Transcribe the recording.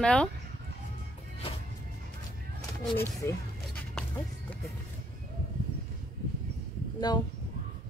No? Let me see. No.